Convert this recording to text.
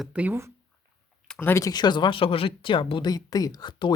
Навіть якщо з вашого життя буде йти хтось.